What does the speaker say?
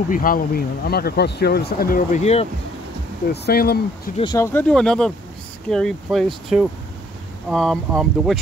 Hubie Halloween. I'm not gonna cross the just end it over here. The Salem tradition. I was gonna do another scary place too. The Witch.